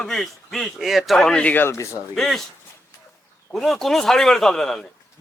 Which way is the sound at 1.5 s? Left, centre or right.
Left.